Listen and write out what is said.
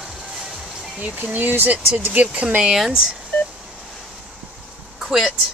You can use it to give commands. Quit.